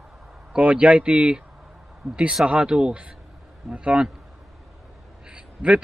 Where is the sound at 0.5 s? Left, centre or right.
Right.